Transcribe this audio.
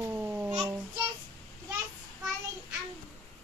Just calling.